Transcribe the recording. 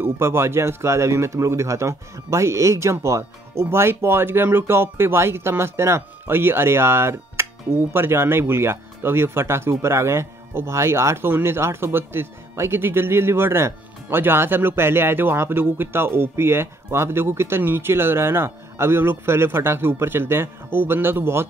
ऊपर पहुंच जाए। उसके बाद अभी मैं तुम लोग को दिखाता हूँ भाई एक जंप और, ओ भाई पहुंच गए हम लोग टॉप पे भाई, कितना मस्त है ना। और ये अरे यार ऊपर जाना ही भूल गया, तो अभी फटाक से ऊपर आ गए हैं। ओ भाई 819 832, भाई कितनी जल्दी जल्दी बढ़ रहे हैं। और जहाँ से हम लोग पहले आए थे वहाँ पे देखो कितना ओपी है, वहाँ पे देखो कितना नीचे लग रहा है ना। अभी हम लोग पहले फटाक से ऊपर चलते हैं। वो बंदा तो बहुत